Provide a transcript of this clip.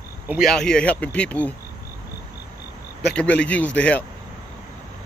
And we out here helping people that can really use the help.